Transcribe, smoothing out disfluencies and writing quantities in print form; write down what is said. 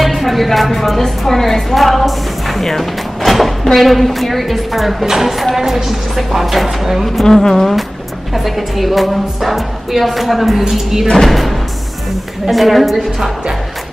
You have your bathroom on this corner as well. Yeah. Right over here is our business center, which is just a conference room. Has like a table and stuff. We also have a movie theater. And then our rooftop deck.